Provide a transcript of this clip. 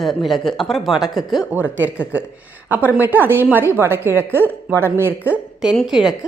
மிளகு, அப்புறம் வடக்குக்கு ஒரு தெற்குக்கு, அப்புறமேட்டு அதே மாதிரி வடகிழக்கு, வடமேற்கு, தென்கிழக்கு,